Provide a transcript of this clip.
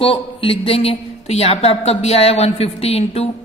को लिख देंगे। तो यहाँ पे आपका बी आया 150 इंटू।